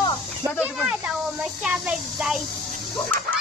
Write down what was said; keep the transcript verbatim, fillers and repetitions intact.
亲爱的，我们下辈子在一起。